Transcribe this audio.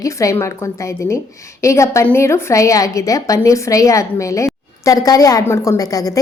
Fry ಮಾಡ್ಕೊತಾ ಇದ್ದೀನಿ. ಈಗ ಪನ್ನೀರು ಫ್ರೈ ಆಗಿದೆ. ಪನ್ನೀರ್ ಫ್ರೈ ಆದಮೇಲೆ ತರಕಾರಿ ಆ್ಯಡ್ ಮಾಡ್ಕೊಬೇಕಾಗುತ್ತೆ.